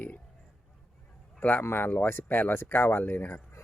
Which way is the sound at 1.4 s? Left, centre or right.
Left.